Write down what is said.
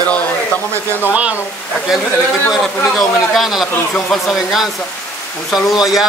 Pero estamos metiendo mano, aquí el equipo de República Dominicana, la producción Falsa Venganza. Un saludo allá.